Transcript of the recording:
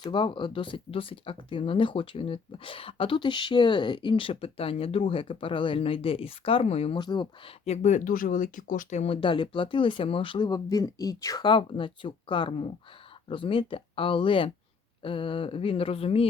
Працював досить, досить активно. Не хоче він. А тут іще інше питання, друге, яке паралельно йде із кармою. Можливо б, якби дуже великі кошти йому далі платилися, можливо б він і чхав на цю карму. Розумієте? Але він розуміє,